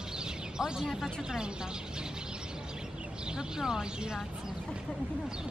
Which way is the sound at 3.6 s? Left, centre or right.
Centre.